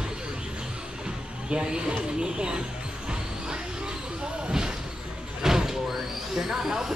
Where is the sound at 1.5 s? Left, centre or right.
Right.